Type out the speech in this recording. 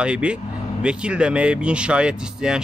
Sahibi, vekil demeye bin şayet isteyen.